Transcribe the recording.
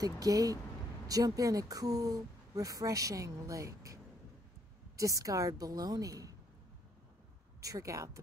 The gate, jump in a cool, refreshing lake. Discard baloney, trick out the